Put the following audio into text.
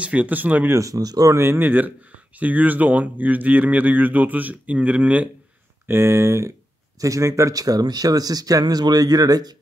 Fiyatı sunabiliyorsunuz. Örneğin nedir? İşte %10, %20 ya da %30 indirimli seçenekler çıkarmış. Ya da siz kendiniz buraya girerek.